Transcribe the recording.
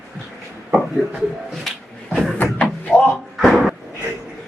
Oh.